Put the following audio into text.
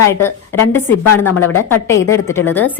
ആയിട്ട് രണ്ട് സിബാണ് നമ്മളിവിടെ കട്ട് ചെയ്ത് എടുത്തിട്ടുള്ളത്.